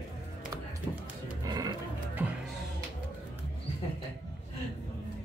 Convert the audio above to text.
See.